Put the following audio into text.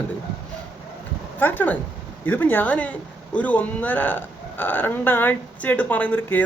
ഫാക്റ്റാണ്. ഇതിപ്പോൾ ഞാൻ ഒരു 1.5-2 ആഴ്ചയായിട്ട് പറയുന്നൊരു.